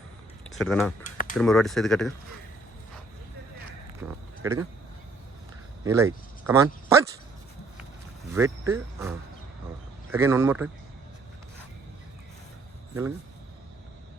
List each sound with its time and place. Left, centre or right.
0.5 s speech: centre
1.0 s a sound: left
1.4 s speech: centre
4.0 s a sound: centre
4.4 s speech: centre
5.8 s speech: centre
8.3 s speech: centre